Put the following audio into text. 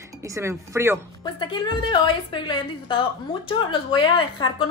Y se me enfrió. Pues hasta aquí el video de hoy. Espero que lo hayan disfrutado mucho. Los voy a dejar con